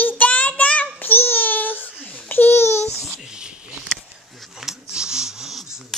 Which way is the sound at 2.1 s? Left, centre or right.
Left.